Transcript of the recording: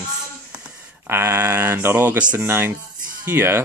And on August the 9th here,